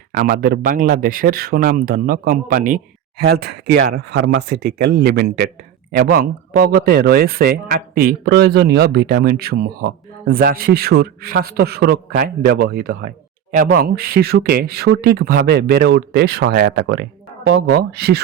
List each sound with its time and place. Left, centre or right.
0.2 s speech: right